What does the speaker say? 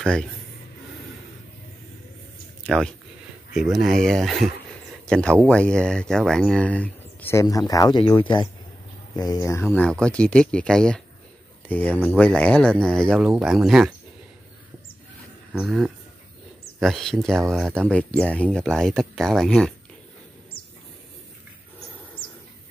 Phê. Rồi thì bữa nay tranh thủ quay cho các bạn xem tham khảo cho vui chơi. Rồi hôm nào có chi tiết về cây á thì mình quay lẻ lên giao lưu bạn mình ha. Đó. Rồi xin chào tạm biệt và hẹn gặp lại tất cả bạn ha.